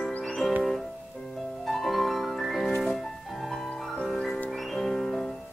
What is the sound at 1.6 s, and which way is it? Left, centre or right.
Music, centre.